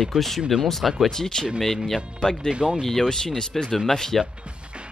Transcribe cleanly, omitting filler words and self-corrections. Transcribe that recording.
Des costumes de monstres aquatiques, mais il n'y a pas que des gangs, il y a aussi une espèce de mafia.